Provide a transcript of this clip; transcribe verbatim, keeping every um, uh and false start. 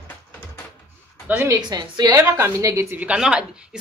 Does it make sense? So your ever can be negative. You cannot. It's